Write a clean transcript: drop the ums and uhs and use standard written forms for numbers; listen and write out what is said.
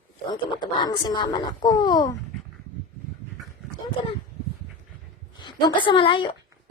Doon ka matamaan mo si mama na ko. Doon ka na. Doon ka sa malayo.